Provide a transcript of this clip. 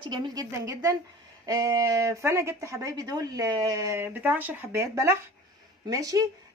جميل جدا جدا. فأنا جبت حبايبي دول بتاع 10 حبايات بلح، ماشي.